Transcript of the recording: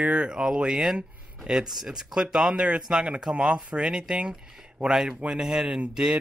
All the way in. It's clipped on there. It's not going to come off or anything. What I went ahead and did